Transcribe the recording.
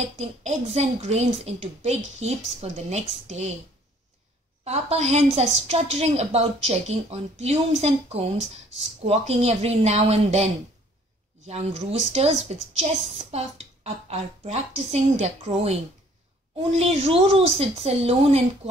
Collecting eggs and grains into big heaps for the next day. Papa hens are struttering about checking on plumes and combs, squawking every now and then. Young roosters with chests puffed up are practicing their crowing. Only Ruru sits alone and